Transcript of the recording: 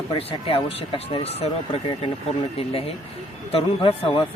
परीक्षेसाठी आवश्यक असणारी सर्व प्रक्रिया त्यांनी पूर्ण केलेली आहे. तरुण भारत संवाद.